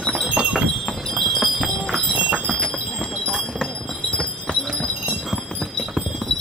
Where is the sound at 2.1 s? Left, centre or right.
Right.